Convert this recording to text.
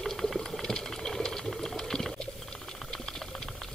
(no speech)